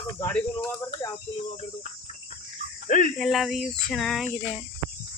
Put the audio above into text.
ಎಲ್ಲ ವ್ಯೂ ಚೆನ್ನಾಗಿದೆ.